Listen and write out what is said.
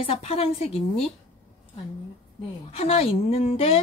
파랑색 있니? 아니요. 네. 하나 있는데.